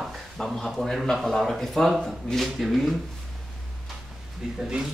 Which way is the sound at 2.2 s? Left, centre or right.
Centre.